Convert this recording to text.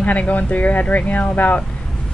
Kind of going through your head right now about?